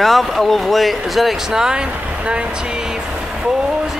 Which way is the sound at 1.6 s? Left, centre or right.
Centre.